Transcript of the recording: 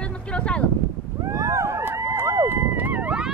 Mosquito Asylum.